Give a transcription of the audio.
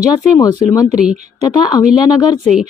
राज्याचे महसूल मंत्री तथा अहिल्यानगरचे.